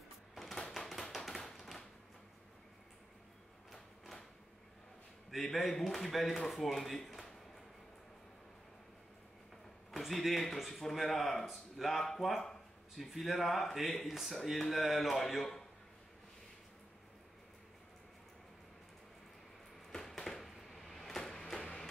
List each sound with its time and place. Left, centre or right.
0.3 s tap: centre
3.7 s a sound: centre
5.3 s speech: centre
9.8 s speech: centre
19.9 s a sound: centre
21.5 s music: centre